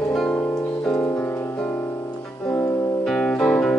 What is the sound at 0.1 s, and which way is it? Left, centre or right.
Music, centre.